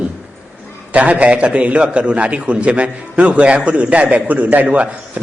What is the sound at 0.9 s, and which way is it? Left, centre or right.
A man's voice, right.